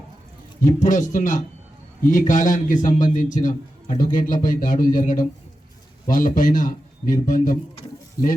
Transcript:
ఇప్పుడు వస్తున్న ఈ కాలానికి సంబంధించిన అడ్వకేట్లపై దాడులు జరగడం, వాళ్ళపైన నిర్బంధం.